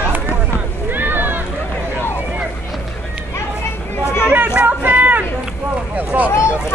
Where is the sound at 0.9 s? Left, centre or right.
Right.